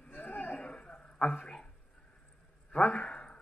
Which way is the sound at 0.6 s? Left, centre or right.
Left.